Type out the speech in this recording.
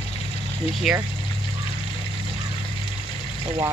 You hear the water?